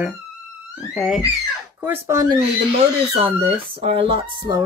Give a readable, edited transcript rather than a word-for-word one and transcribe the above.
Okay. Correspondingly, the motors on this are a lot slower.